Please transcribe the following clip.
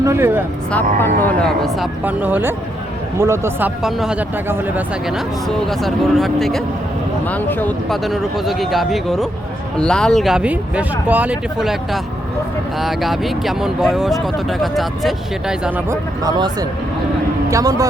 56 হলে হবে। 56 হলে, মূলত 56,000 টাকা হলে বেচা কেনা চৌগাছার গরুর হাট থেকে। মাংস উৎপাদনের উপযোগী গাভী গরু, লাল গাভী, বেশ কোয়ালিটিফুল একটা গাভী। কেমন বয়স, কত টাকা চাচ্ছে সেটাই জানাবো। ভালো আছেন? কেমন বয়স?